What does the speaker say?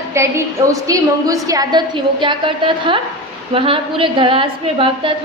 Teddy उसकी mongoose की आदत थी, वो क्या करता था, वहाँ पूरे घास में भागता था।